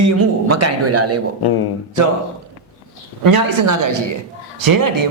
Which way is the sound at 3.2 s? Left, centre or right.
Right.